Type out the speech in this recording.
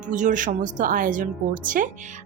পুজোর সমস্ত আয়োজন করছে।